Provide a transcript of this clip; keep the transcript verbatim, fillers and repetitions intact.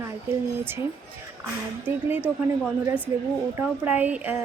নারকেল নিয়েছে। আর দেখলেই তো ওখানে গন্ধরাজ লেবু, ওটাও প্রায়।